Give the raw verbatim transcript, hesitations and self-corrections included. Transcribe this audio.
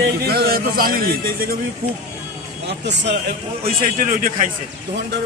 তো জানিনি। এই জায়গায় খুব ওই সাইডের ওইটা খাইছে। দোকানদার।